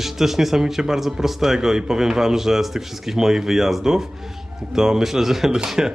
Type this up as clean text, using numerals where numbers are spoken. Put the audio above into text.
Coś też niesamowicie bardzo prostego i powiem wam, że z tych wszystkich moich wyjazdów to myślę, że ludzie